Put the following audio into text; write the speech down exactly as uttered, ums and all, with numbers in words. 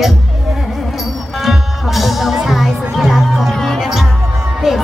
ขอบคุณน้องชายสุดที่รักของพี่นะคะเพจ